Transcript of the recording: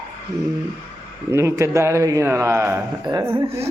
నువ్వు పెద్ద ఆడవిగినావా?